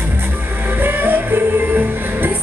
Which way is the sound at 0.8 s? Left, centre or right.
Right.